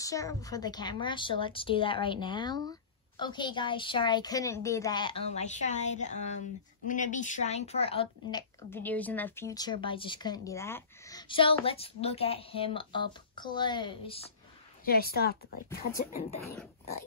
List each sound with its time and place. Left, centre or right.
0.0 s speech: centre
14.9 s speech: left